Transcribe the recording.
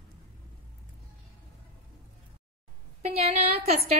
അപ്പം ഞാൻ ആ കസ്റ്റാർഡ്